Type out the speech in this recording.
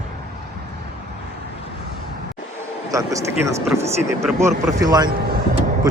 Так, ось такий у нас професійний прибор Profiline.